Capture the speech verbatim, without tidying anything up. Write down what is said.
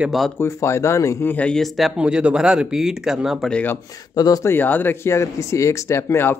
के बाद कोई फ़ायदा नहीं है, ये स्टेप मुझे दोबारा रिपीट करना पड़ेगा। तो दोस्तों याद रखिए, अगर किसी एक स्टेप में आप।